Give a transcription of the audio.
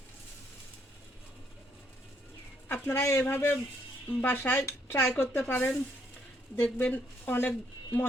আপনারা এভাবে বাসায় ট্রাই করতে পারেন, দেখবেন অনেক।